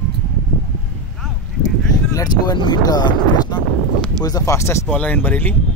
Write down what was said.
Let's go and meet Krishna, who is the fastest bowler in Bareilly.